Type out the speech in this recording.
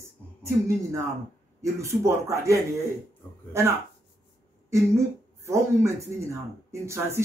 Team ne nyinaa no, yɛ lose ball no koraa deɛ ne yɛyɛ. Ɛna in mu four movement ne nyinaa no in transition.